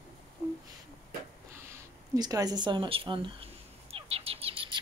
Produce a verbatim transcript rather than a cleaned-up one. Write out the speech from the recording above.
These guys are so much fun.